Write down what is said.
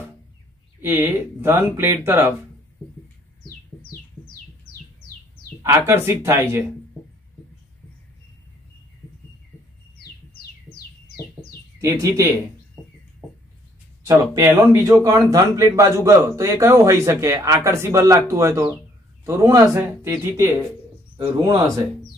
એ ધન પ્લેટ તરફ આકર્ષિત થાય છે, તેથી તે, ચલો, પહેલો ને બીજો કણ ધન પ્લેટ બાજુ ગયો તો એ કયો હોઈ શકે? આકર્ષી બળ લાગતું હોય તો ઋણ હશે, તેથી તે ઋણ હશે.